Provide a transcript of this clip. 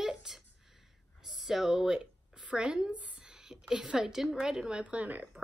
So friends, if I didn't write it in my planner, it